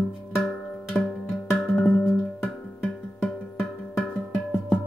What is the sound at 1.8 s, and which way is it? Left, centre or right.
Music, centre.